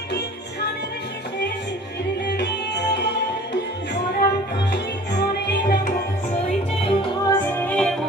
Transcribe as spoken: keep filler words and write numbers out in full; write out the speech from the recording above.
ধানের শীষে শিশির লেগে, ধরার খুশি ধরে না গো, ওই যে ধরে।